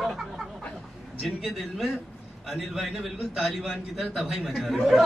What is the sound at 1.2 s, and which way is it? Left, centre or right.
A man's voice, centre.